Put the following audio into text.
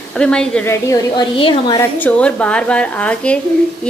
अभी हमारी रेडी हो रही है और ये हमारा चोर बार बार आके।